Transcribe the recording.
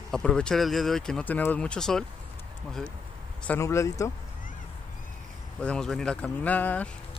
Aprovechar el día de hoy que no tenemos mucho sol, no sé, está nubladito. Podemos venir a caminar.